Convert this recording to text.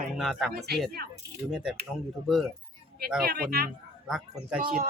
นาต่างประเทศ หรือแม้แต่พี่น้องยูทูบเบอร์ แล้วก็คนรักคนใกล้ชิด